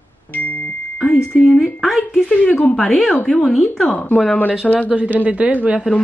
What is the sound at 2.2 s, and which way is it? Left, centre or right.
Speech, left.